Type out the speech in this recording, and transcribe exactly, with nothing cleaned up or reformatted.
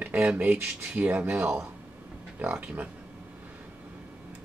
M H T M L document.